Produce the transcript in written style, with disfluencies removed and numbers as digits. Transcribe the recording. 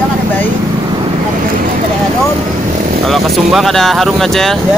Kada baik, kada baiknya, kada harum. Kalau kesumba kada harum nggak, Cil?